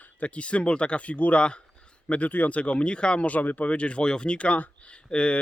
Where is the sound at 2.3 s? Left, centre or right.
Left.